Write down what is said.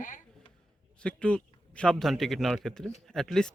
একটু সাবধান টিকিট নেওয়ার ক্ষেত্রে, অ্যাটলিস্ট।